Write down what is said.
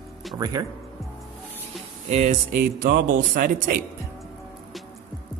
Over here is a double-sided tape.